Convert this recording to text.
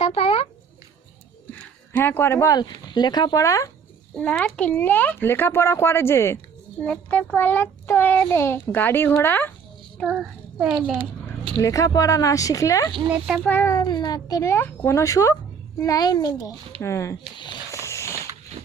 পারা। হ্যাঁ, করে বল। লেখাপড়া না দিলে। লেখাপড়া করে যে। নেতে পারা তোরে। গাড়ি ঘোড়া। তোরে। লেখাপড়া না শিখলে। নেতে পারা না দিলে। কোনো সুখ নাই মিলে। হ্যাঁ।